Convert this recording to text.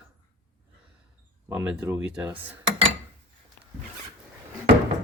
Mamy drugi teraz.